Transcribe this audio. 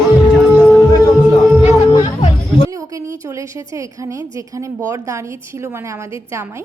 ওকে নিয়ে চলে এসেছে এখানে, যেখানে বর দাঁড়িয়ে ছিল, মানে আমাদের জামাই।